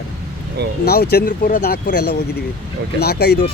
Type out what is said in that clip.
ನಾವು ಚಂದ್ರಪುರ, ನಾಗ್ಪುರ ಎಲ್ಲ ಹೋಗಿದ್ದೀವಿ. 4-5 ವರ್ಷ.